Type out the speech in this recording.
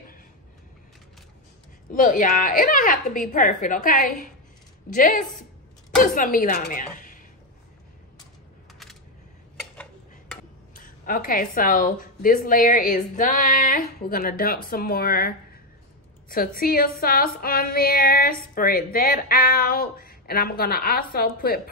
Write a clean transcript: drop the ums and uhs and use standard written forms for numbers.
Look, y'all, it don't have to be perfect, okay? Just put some meat on there. Okay, so this layer is done. We're gonna dump some more tortilla sauce on there, spread that out. And I'm gonna also put